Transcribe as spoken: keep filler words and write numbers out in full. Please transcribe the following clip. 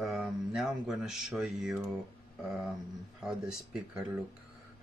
Um, now I'm gonna show you um, how the speaker look.